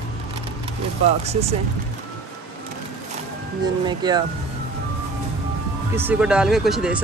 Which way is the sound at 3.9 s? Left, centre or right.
Centre.